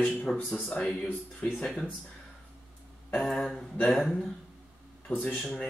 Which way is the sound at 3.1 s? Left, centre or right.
Centre.